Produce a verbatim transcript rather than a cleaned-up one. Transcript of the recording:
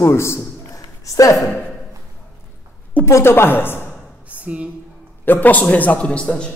Curso. Stephanie, o ponto é uma reza. Sim. Eu posso rezar todo instante?